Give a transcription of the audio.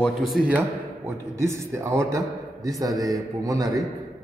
What you see here, this is the aorta, these are the pulmonary.